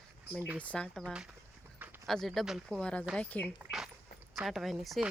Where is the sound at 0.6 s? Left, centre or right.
Left.